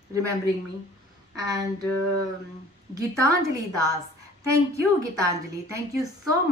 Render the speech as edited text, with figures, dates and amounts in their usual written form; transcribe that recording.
Remembering me. And Gitanjali Das, thank you Gitanjali, thank you so